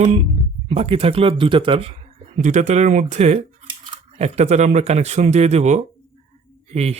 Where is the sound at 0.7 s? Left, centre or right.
Right.